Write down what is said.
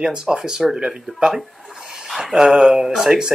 Officer de la ville de Paris. Ça